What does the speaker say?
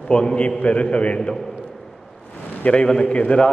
பொங்கி பெருக வேண்டும். இறைவனுக்கு எதிராக.